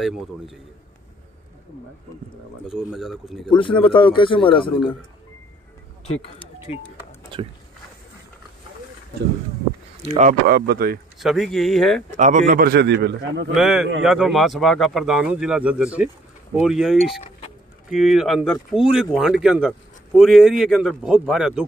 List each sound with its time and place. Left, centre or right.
0.0 s speech: centre
2.7 s speech: centre
3.5 s speech: left
10.0 s a man's voice: right
11.1 s speech: centre
12.1 s a man's voice: right
13.6 s speech: centre